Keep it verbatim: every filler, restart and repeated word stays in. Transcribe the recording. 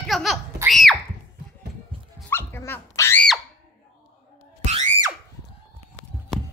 Your mouth. Your mouth.